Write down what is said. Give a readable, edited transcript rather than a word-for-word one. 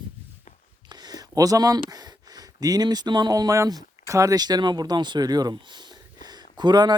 O zaman dini Müslüman olmayan kardeşlerime buradan söylüyorum. Kur'an'a